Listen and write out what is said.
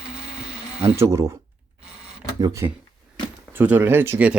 안쪽으로 이렇게 조절을 해주게.